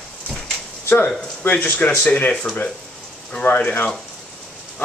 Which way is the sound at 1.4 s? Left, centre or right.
Left.